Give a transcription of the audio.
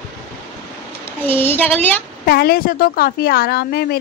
ये क्या कर लिया? पहले से तो काफ़ी आराम है। मेरी।